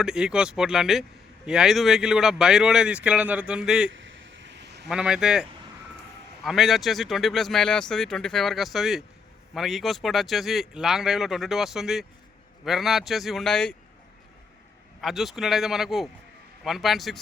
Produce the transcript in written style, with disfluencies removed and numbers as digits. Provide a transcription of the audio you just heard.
Eco స్పోర్ట్లు అండి. ఈ ఐదు వెహికల్ కూడా బై రోడే తీసుకెళ్ళడం జరుగుతుంది. మనమైతే అమేజ్ వచ్చేసి 20+ మైలేజ్ వస్తుంది, 25 వరకు వస్తుంది. మనకి ఈకో స్పోర్ట్ వచ్చేసి లాంగ్ డ్రైవ్లో 22 వస్తుంది. వెర్నా వచ్చేసి హుండాయి, అది చూసుకున్నట్టయితే మనకు 1.6.